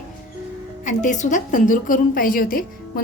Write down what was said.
आणि ते सुद्धा तंदूर करून पाहिजे होते.